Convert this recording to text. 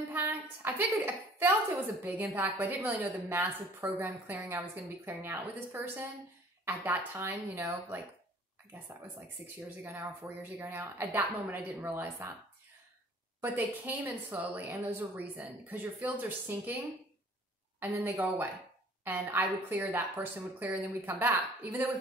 Impact. I felt it was a big impact, but I didn't really know the massive program clearing I was going to be clearing out with this person at that time, you know, like I guess that was like 6 years ago now or 4 years ago now. At that moment, I didn't realize that. But they came in slowly, and there's a reason, because your fields are sinking and then they go away. And I would clear, that person would clear, and then we'd come back. Even though we